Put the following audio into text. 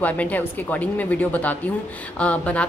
Requirement है उसके according मैं वीडियो बताती हूँ, बना।